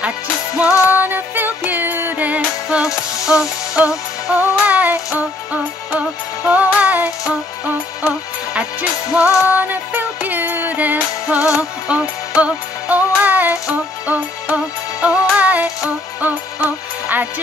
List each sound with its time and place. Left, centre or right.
0.8 s music: right; by 4.4 s centre
4.4 s music: right
11.2 s music: centre